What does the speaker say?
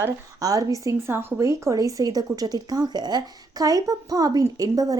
RB Singh சாஹுவை கொலை செய்த குற்றத்திற்காக கைபப் பாபின் என்பவர்.